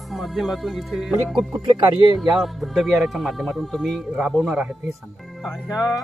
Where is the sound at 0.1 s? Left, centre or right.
Centre.